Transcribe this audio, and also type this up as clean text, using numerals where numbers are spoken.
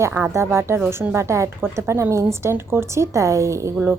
আদা বাটা, রসুন বাটা অ্যাড করতে পারেন। আমি ইনস্ট্যান্ট করছি, তাই এগুলো।